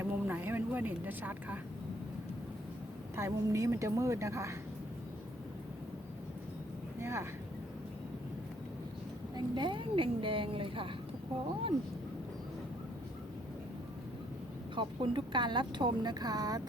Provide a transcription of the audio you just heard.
มุมไหนให้เพื่อนๆเห็นชัดๆคะ ถ่ายมุมนี้มันจะมืดนะคะ เนี่ยค่ะ แดงแดงแดงแดงเลยค่ะ ทุกคน ขอบคุณทุกการรับชมนะคะ